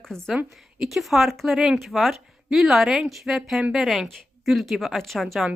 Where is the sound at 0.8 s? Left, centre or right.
Centre.